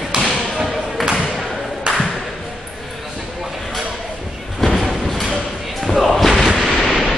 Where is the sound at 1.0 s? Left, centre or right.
Right.